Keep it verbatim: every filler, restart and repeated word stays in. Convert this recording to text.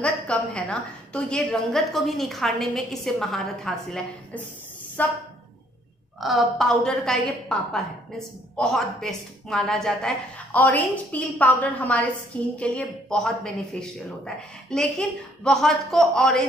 रंगत कम है ना, तो ये रंगत को भी निखारने में इसे महारत हासिल है। सब पाउडर का ये पापा है, मीन्स बहुत बेस्ट माना जाता है। Orange peel powder हमारे स्किन के लिए बहुत बेनिफिशियल होता है, लेकिन बहुत को ऑरेंज।